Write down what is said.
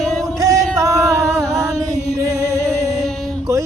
উঠে পানি রে। কই।